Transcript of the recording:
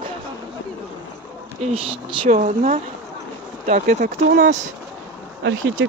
Еще одна. Так, это кто у нас? Архитектор.